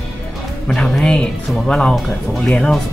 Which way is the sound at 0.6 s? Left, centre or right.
Centre.